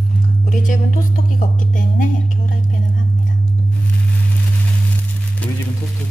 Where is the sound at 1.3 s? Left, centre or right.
Left.